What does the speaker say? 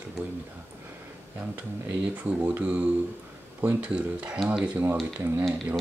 보입니다. 아무튼 AF 모드 포인트를 다양하게 제공하기 때문에.